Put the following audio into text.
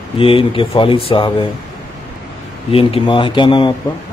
ये इनके वालिद साहब हैं, ये इनकी माँ है। क्या नाम है आपका?